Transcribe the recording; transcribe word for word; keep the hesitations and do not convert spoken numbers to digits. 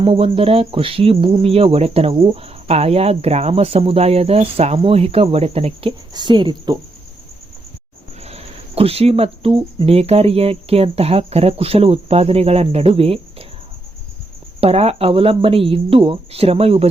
ಗ್ರಾಮವೊಂದರ ಕೃಷಿ ಭೂಮಿಯ ಒಡೆತನವು ಆಯಾ ಗ್ರಾಮ ಸಮುದಾಯದ ಸಾಮೂಹಿಕ ಒಡೆತನಕ್ಕೆ ಸೇರಿತ್ತು. ಕೃಷಿ ಮತ್ತು ನೇಕಾರಿಕೆಯಂತಹ ಕರಕುಶಲ ಉತ್ಪಾದನೆಗಳ ನಡುವೆ ಪರಾವಲಂಬನೆಯಿದ್ದು ಶ್ರಮ.